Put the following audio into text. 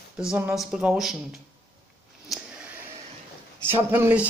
Besonders berauschend. Ich habe nämlich